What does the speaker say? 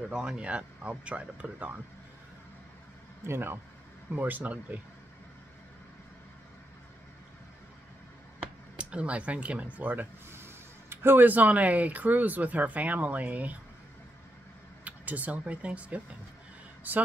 It on yet. I'll try to put it on, you know, more snugly. My friend Kim in Florida, who is on a cruise with her family to celebrate Thanksgiving. So